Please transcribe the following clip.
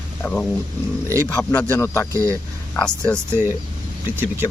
এবং এই ভাবনা যেন তাকে আস্তে আস্তে পৃথিবীকে।